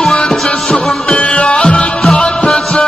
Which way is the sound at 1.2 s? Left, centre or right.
Left.